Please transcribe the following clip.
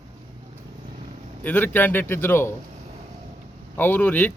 ಎದುರು ಕ್ಯಾಂಡಿಡೇಟ್ ಇದ್ದರು, ಅವರು.